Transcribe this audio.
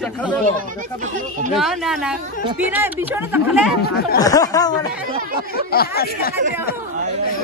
Na, na, na. Bina, bisona jakale.